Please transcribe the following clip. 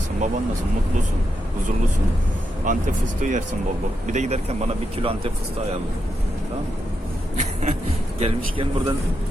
Babanlasın, mutlusun, huzurlusun. Antep fıstığı yersin bol bol. Bir de giderken bana 1 kilo Antep fıstığı ayarla. Tamam mı? Gelmişken buradan.